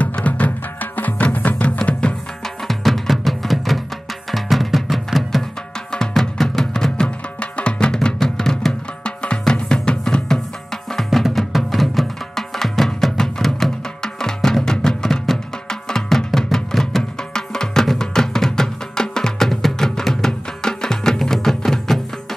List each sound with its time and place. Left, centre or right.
0.0 s music: left
1.9 s music: left
2.7 s music: centre
5.9 s music: centre
7.3 s music: left
9.0 s music: centre
11.0 s music: centre